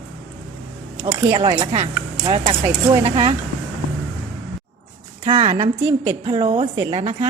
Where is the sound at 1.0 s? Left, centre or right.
Centre.